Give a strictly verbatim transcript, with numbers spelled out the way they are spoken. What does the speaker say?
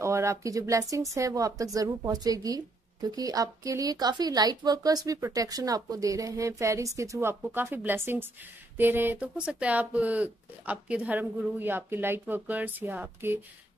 और आपकी जो ब्लेसिंग्स है वो आप तक ज़रूर पहुंचेगी, क्योंकि आपके लिए काफ़ी लाइट वर्कर्स भी प्रोटेक्शन आपको दे रहे हैं, फेरीज के थ्रू आपको काफ़ी ब्लेसिंग्स दे रहे हैं। तो हो सकता है आप आपके धर्म गुरु या आपके लाइट वर्कर्स या आपके।